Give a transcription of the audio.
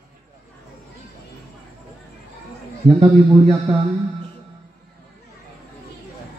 Yang kami muliakan.